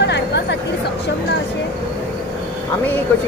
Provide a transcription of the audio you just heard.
हाडपा खातीर सक्षम ना अशें? आमी कशी.